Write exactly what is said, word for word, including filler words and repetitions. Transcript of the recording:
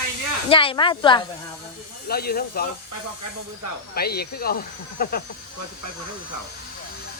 ใหญ่มากตัว เราอยู่ทั้งสอง ไปพร้อมกันบ่มือเสา ไปอีกคือเอา ก็จะไปพร้อมกันเสา